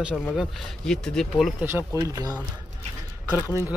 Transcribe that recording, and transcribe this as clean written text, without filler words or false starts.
Tashalmagan, 7 deb bo'lib tashlab qo'yilgan. 40 ming.